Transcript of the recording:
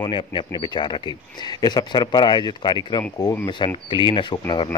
ने अपने अपने विचार रखे। इस अवसर पर आयोजित कार्यक्रम को मिशन क्लीन अशोकनगर।